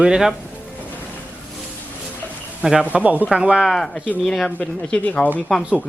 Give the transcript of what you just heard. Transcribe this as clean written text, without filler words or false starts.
ลุยเลยครับ นะครับเขาบอกทุกครั้งว่าอาชีพนี้นะครับเป็นอาชีพที่เขามีความสุข